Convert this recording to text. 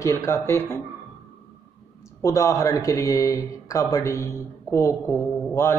खेल कहते हैं। उदाहरण के लिए कबड्डी, खो खो।